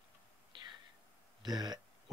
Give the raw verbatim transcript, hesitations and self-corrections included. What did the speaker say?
That.